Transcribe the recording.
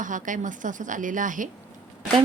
हा काय मस्त असंच आलेला आहे. आता.